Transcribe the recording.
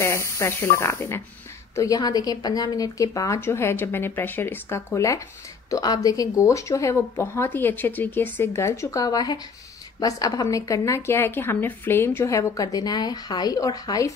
Pressure लगा देना है। तो यहाँ देखें 15 मिनट के बाद जो है जब मैंने प्रेशर इसका खोला है तो आप देखें गोश्त जो है वो बहुत ही अच्छे तरीके से गल चुका हुआ है। बस अब हमने करना क्या है कि हमने फ्लेम जो है वो कर देना है हाई, और हाई।